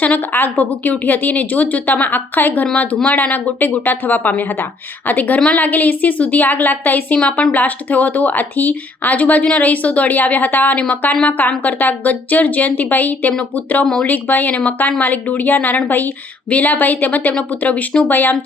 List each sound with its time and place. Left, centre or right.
0.0 s speech: left
7.2 s speech: left
7.5 s speech: left
10.8 s speech: left